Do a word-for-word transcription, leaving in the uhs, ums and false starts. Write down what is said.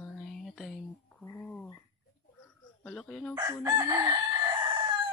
Ay, natanim ko. Wala kayo ng puno niya.